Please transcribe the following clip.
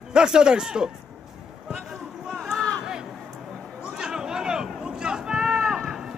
ნახ სად არის თო?